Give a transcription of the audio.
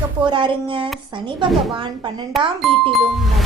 போறாருங்க. சனி பகவான் 12ஆம் வீட்டிலும்.